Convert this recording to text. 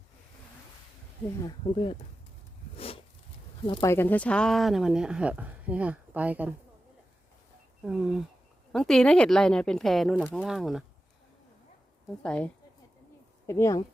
นี่ค่ะเพื่อนๆเราไปกันช้าๆนะวันเนี้ยเหอะนี่ค่ะ ไปกัน น้องตีนะเห็ดอะไรเนี่ยเป็นแพนู่นนะข้างล่างนะ สงสัย เห็ดยัง